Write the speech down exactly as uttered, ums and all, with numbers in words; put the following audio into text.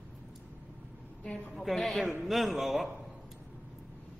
You can't say nothing, Lord.